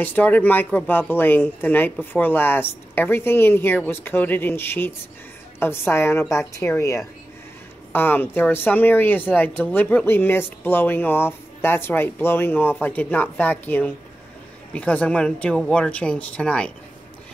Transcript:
I started microbubbling the night before last. Everything in here was coated in sheets of cyanobacteria. There were some areas that I deliberately missed blowing off. That's right, blowing off. I did not vacuum because I'm going to do a water change tonight.